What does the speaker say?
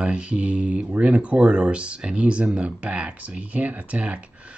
We're in a corridor, and he's in the back, so he can't attack.